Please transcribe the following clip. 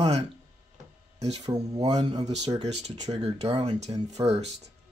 Want is for one of the circuits to trigger Darlington first.